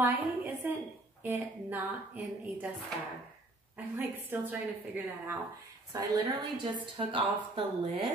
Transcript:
Why isn't it not in a dust bag? I'm like still trying to figure that out. So I literally just took off the lid.